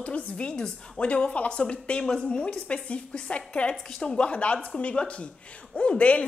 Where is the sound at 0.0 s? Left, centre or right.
Left.